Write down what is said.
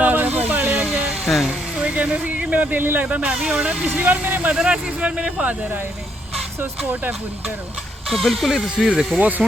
وانگو پالیا گیا۔ سو ایہہ کہندے سی کہ میرا دل نہیں لگدا، میں وی آؤنا۔ پچھلی وار میرے مدر آئے سی، اس وار میرے فادر آئے نیں۔ سو سپورٹ ہے پوری گھروں۔ تاں بالکل ایہہ تصویر دیکھو، بہت سوہنی۔